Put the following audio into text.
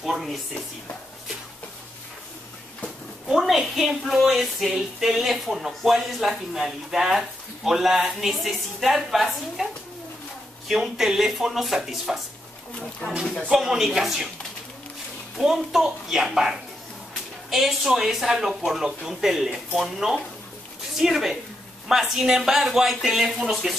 Por necesidad. Un ejemplo es el teléfono. ¿Cuál es la finalidad o la necesidad básica que un teléfono satisface? Comunicación. Punto y aparte. Eso es a lo por lo que un teléfono sirve. Mas, sin embargo, hay teléfonos que